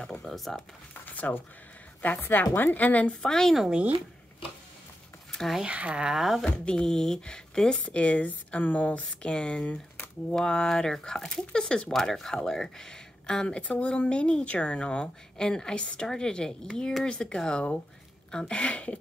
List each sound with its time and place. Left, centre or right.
0.2 s speech: centre
0.9 s a sound: left
2.0 s a woman's voice: left
3.1 s speech: centre
5.7 s speech: right
6.1 s speech: centre
6.4 s speech: centre
7.8 s speech: left
13.6 s speech: left